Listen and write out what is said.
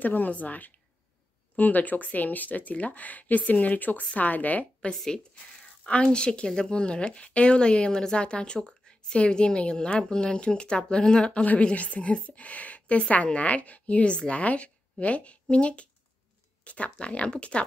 Kitabımız var. Bunu da çok sevmişti Atilla. Resimleri çok sade, basit. Aynı şekilde bunları Eola Yayınları zaten çok sevdiğim yayınlar. Bunların tüm kitaplarını alabilirsiniz. Desenler, yüzler ve minik kitaplar. Yani bu kitap.